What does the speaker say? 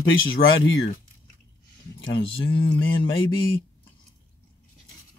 Pieces right here. Kind of zoom in maybe.